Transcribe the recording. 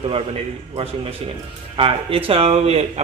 পারবেন এই ওয়াশিং মেশিনে। আর এছাড়াও।